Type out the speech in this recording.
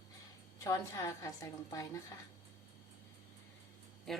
ช้อนชาค่ะใส่ลงไปนะคะ เดี๋ยว